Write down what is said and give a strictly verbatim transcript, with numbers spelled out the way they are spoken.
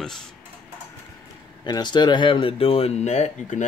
And instead of having to doing that, you can